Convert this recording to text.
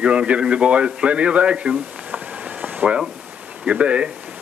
On giving the boys plenty of action. Well, good day.